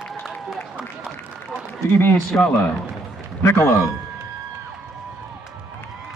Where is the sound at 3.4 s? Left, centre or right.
Left.